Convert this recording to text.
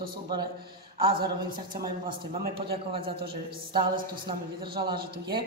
Súbore. A zároveň sa chcem aj vlastne mame poďakovať za to, že stále tu s nami vydržala, že tu je.